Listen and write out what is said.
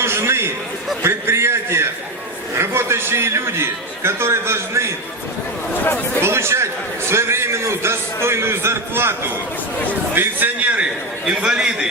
Нужны предприятия, работающие люди, которые должны получать своевременную достойную зарплату, пенсионеры, инвалиды.